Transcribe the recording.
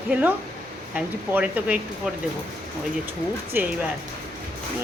খেলো। আমি বলছি পরে তোকে একটু পরে দেবো। ওই যে ছুটছে এইবার।